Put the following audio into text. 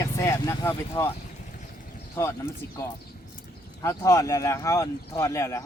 แซ่บนะ เข้าไปทอด ทอดนะมันสิกรอบ เฮาทอดแล้ว แล้วเฮาทอดแล้ว แล้ว